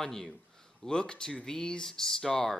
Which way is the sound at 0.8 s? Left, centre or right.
Centre.